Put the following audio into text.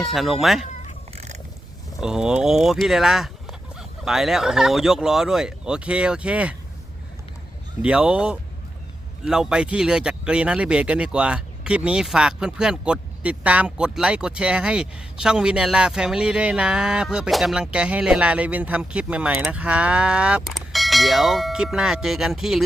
สนุกไหม โอ้โห โอ้โหพี่เลลา ไปแล้ว โอ้โห ยกล้อด้วย โอเค โอเค เดี๋ยว เราไปที่เรือจักรีนฤเบศรกันดีกว่า คลิปนี้ฝากเพื่อนๆ กดติดตามกดไลค์กดแชร์ให้ช่องวินแอลาแฟมิลี่ด้วยนะ เพื่อเป็นกำลังใจให้เลลาเลวินทำคลิปใหม่ๆนะครับ เดี๋ยวคลิปหน้าเจอกันที่เรือ